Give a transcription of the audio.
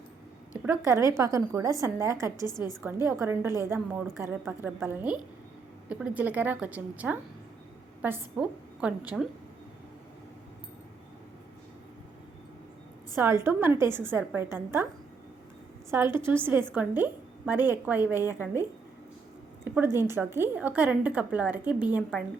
ఇప్పుడు కరివేపాకును కూడా సన్నగా కట్ చేసి వేసుకోండి. ఒక 2 లేదా 3 కరివేపాకు రెబ్బలని. ఇప్పుడు జీలకర్ర ఒక చెంచా, పసుపు కొంచెం, సాల్ట్ మన టేస్ట్కి సరిపోయేటంత సాల్ట్ చూసి వేసుకోండి, మరీ ఎక్కువ వేయకండి. ఇప్పుడు దీంట్లోకి ఒక 2 కప్పుల వరకు బియ్యం.